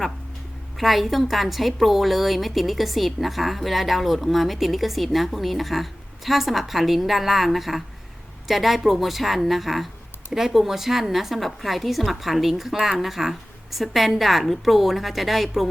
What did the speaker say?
หรับ ใครที่ต้องการใช้ Pro เลยไม่ติดลิขสิทธิ์นะคะ เวลาดาวน์โหลดออกมาไม่ติดลิขสิทธิ์นะพวกนี้นะคะ ถ้าสมัครผ่านลิงก์ด้านล่างนะคะ จะได้โปรโมชั่นนะคะ จะได้โปรโมชั่นนะสำหรับใครที่สมัครผ่านลิงก์ข้างล่างนะคะ Standard หรือ Pro นะคะ จะได้โปร